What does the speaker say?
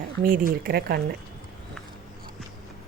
மீதி இருக்கிற கண்.